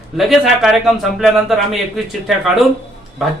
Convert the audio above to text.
लगेच हा कार्यक्रम संपल्यानंतर आम्ही 21 चिठ्ठ्या काढून.